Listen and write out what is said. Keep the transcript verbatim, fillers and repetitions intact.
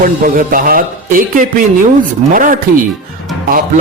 आपण बघत आहात एकेपी न्यूज मराठी. आपला.